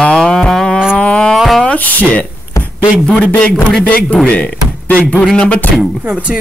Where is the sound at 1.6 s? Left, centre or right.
Left.